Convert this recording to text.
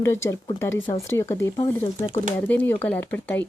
రోజు జరుపుకుంటారు. ఈ సంవత్సరం యొక్క దీపావళి రోజున కొన్ని అరుదైన యోగాలు ఏర్పడతాయి.